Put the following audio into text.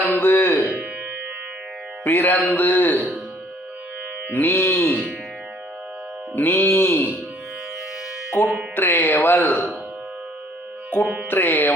பிறந்து நீ நீ குற்றேவல்.